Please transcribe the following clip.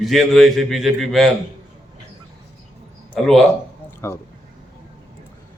Vijayendra is a BJP man ಅಲ್ವಾ? ಹೌದು.